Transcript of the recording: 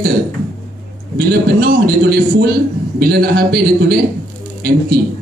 Bila penuh dia tulis full, bila nak habis dia tulis empty.